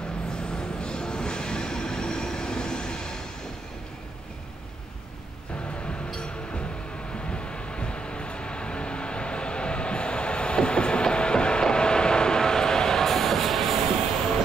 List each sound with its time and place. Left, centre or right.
0.6 s train: left
7.2 s vehicle: left; by 13.8 s centre